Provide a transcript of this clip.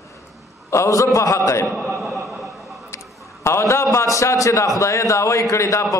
او زه په حق یم، او دا بادشاہ چې دا خدای داوی کړي دا په.